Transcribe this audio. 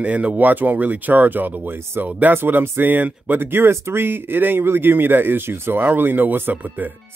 And the watch won't really charge all the way. So that's what I'm saying. But the Gear S3, it ain't really giving me that issue. So I don't really know what's up with that.